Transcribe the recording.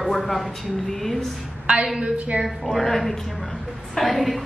Work opportunities. I moved here for... You're not in the camera. Sorry.